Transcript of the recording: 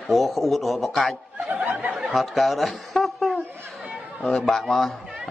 អូក្អួតរបកាច់ហត់កើតអើយបាក់មក។